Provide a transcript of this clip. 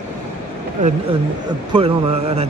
And putting on an